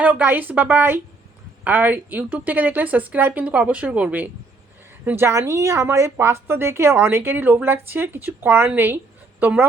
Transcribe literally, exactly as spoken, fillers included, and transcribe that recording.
হোক গাইস, বাবাই। আর ইউটিউব থেকে দেখলে সাবস্ক্রাইব কিন্তু অবশ্যই করবে। জানি আমার এই পাস্তা দেখে অনেকেরই লোভ লাগছে, কিছু করার নেই, তোমরা।